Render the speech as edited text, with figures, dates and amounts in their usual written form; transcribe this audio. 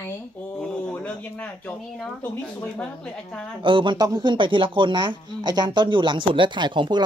โอ้เรื่องยังหน้าจบ นี่เนาะ ตรงนี้สวยมากเลยอาจารย์ เออ มันต้องขึ้นไปทีละคนนะ อาจารย์ต้นอยู่หลังสุดและถ่ายของพวกเรา